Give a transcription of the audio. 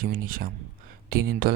Jimmy Neesham. তিনি দলের।